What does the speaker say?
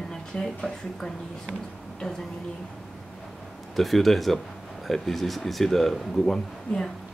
And I clear it quite frequently, so it doesn't really. The filter is it a good one? Yeah.